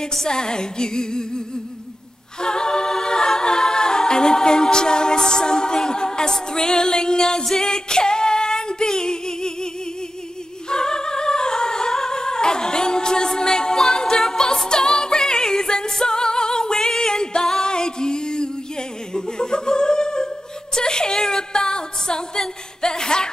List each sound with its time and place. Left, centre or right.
0.0 s music: centre
2.4 s a capella: centre
7.4 s music: centre
10.7 s music: centre